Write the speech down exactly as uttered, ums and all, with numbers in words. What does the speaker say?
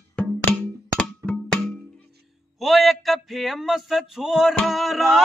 वो एक फेमस छोरा।